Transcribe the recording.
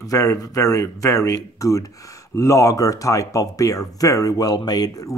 Very, very, very good lager type of beer. Very well made.